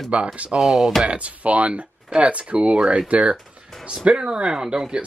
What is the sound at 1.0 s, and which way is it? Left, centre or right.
Speech, right.